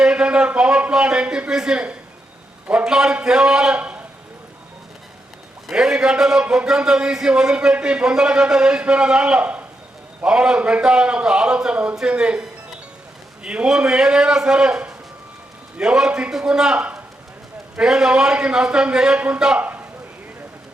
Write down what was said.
800 power plant ఎన్టీపీసీని కొట్లాడి తేవాలి. వేడిగడ్డలో బొగ్గంతా తీసి వదిలిపెట్టి బొందలగడ్డ వేసిపోయిన దానిలో పవర్ పెట్టాలని ఒక ఆలోచన వచ్చింది. ఈ ఊరును ఏదైనా సరే ఎవరు తిట్టుకున్నా పేదవారికి నష్టం చేయకుండా.